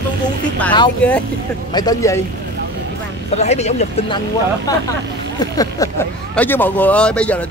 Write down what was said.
Không. Mày tên gì? Tao thấy mày giống Nhật Tinh Anh quá. Nói chứ mọi người ơi, bây giờ là.